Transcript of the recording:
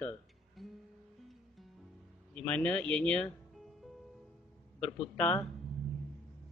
Di mana ianya berputar.